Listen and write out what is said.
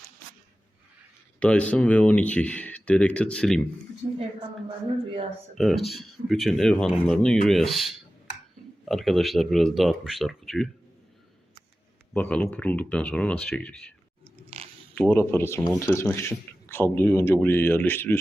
Dyson V12 Directed Slim. Bütün ev hanımlarının rüyası. Evet. Bütün ev hanımlarının rüyası. Arkadaşlar biraz dağıtmışlar kutuyu. Bakalım kurulduktan sonra nasıl çekecek. Duvar aparatını monte etmek için kabloyu önce buraya yerleştiriyorsunuz.